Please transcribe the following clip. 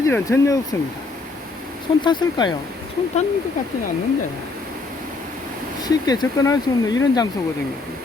는 전혀 없습니다. 손 탔을까요? 손 탄 것 같지는 않는데 쉽게 접근할 수 없는 이런 장소거든요.